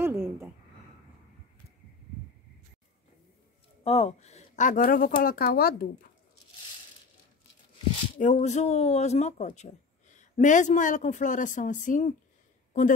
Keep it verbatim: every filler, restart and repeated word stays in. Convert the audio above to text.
Linda. Ó, agora eu vou colocar o adubo. Eu uso o Osmocote, ó. Mesmo ela com floração assim, quando eu